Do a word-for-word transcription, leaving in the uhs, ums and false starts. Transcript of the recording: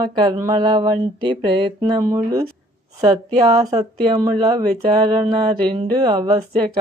కర్మల వంటి ప్రయత్నములు, సత్యాసత్యముల విచారణ రెండూ ఆవశ్యకం.